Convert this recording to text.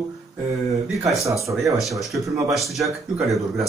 Birkaç saat sonra yavaş yavaş köpürme başlayacak. Yukarıya doğru biraz.